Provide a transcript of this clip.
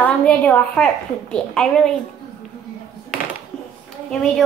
I'm gonna do a heart poopy. You want me to do